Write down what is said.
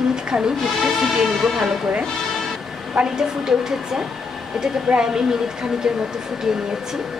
Minute খানিক একটু ফুটিয়ে নিব ভালো করে। পানিটা ফুটে উঠেছে, এটাকে প্রায় আমি মিনিট খানিকের মতো ফুটিয়ে নিয়েছি।